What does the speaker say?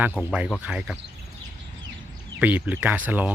ร่างของใบก็คล้ายกับ ปีบหรือกาสะลอง